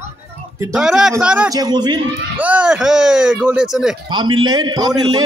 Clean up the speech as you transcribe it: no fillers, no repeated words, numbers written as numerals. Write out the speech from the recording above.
Direct, direct. Check uvin. Hey, hey, goal le chane. Paminlen, Paminlen.